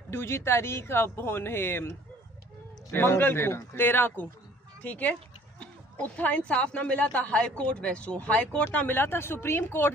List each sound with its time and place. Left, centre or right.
0.1 s a man's voice: left